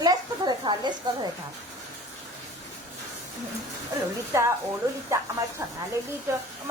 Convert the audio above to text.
লেজটা ধরে খা, লেজটা ধরে খা। ললিতা, ও ললিতা, আমার ছানা ললিতা।